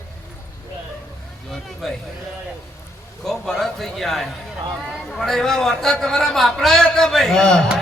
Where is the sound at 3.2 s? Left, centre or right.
Centre.